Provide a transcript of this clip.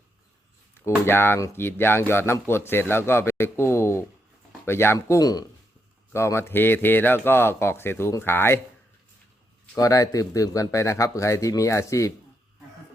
กู้ยางกรีดยางหยอดน้ำกรดเสร็จแล้วก็ไปกู้ ไปยามกุ้ง ก็มาเทเทแล้วก็กรอกใส่ถุงขาย ก็ได้ตื่มๆกันไปนะครับ ใครที่มีอาชีพ